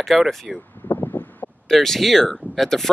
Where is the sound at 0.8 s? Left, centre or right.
Left.